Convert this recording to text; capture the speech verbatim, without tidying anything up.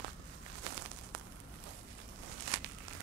(no speech)